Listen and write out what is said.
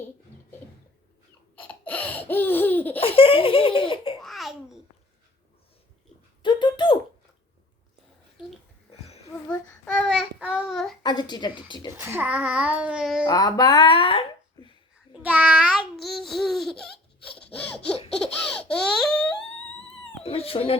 Two two two. আচ্ছা ঠিক আছে, ঠিক আছে। আবার আমার সোনা।